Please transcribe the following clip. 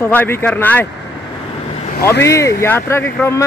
सफाई भी करना है। अभी यात्रा के क्रम में।